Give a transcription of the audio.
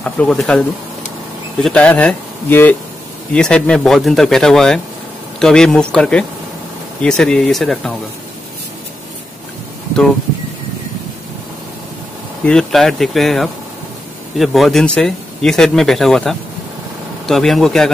आप लोगों को दिखा दूँ, ये जो टायर है ये साइड में बहुत दिन तक बैठा हुआ है, तो अब ये मूव करके ये साइड रखना होगा। तो ये जो टायर देख रहे हैं आप, ये जो बहुत दिन से ये साइड में बैठा हुआ था, तो अभी हमको क्या